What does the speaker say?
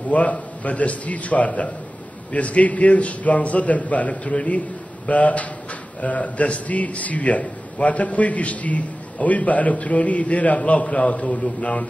بووە بە دەستی 14، وێستگەی 5 12 دەنگ بە ئەلکترۆنی، بە دەستی 31. واتە کۆی گشتی ئەوەی بە ئەلکترۆنی لێرە بڵاو کراوەتەوە لۆ ناوەندە.